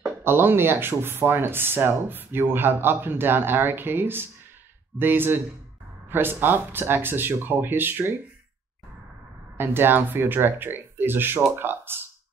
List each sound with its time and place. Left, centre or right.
0.2 s speech: right
9.6 s speech: right
11.5 s a sound: right